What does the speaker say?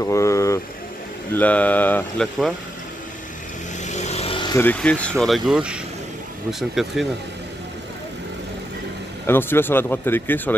La quoi? T'as les quais sur la gauche, rue Sainte-Catherine. Ah non, si tu vas sur la droite, t'as les quais, sur la